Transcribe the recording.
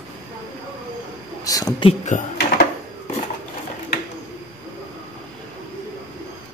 Santika.